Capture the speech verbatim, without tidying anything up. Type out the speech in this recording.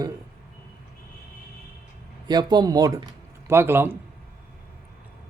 FM mode பார்க்கலாம்.